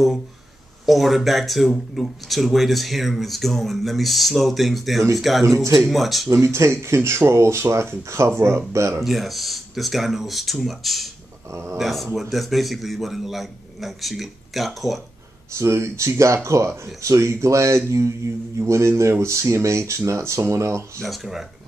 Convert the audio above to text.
Order back to the way this hearing was going. Let me slow things down. This guy knows too much. Let me take control so I can cover up better. Yes, this guy knows too much. That's basically what it looked like. Like she got caught. So she got caught. Yeah. So you glad you went in there with CMH, not someone else? That's correct.